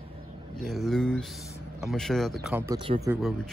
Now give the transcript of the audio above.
Yeah, loose. I'm gonna show you the complex real quick where we.